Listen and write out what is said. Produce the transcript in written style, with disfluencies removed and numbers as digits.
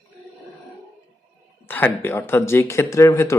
থাকবে, অর্থাৎ যে ক্ষেত্রের ভেতর।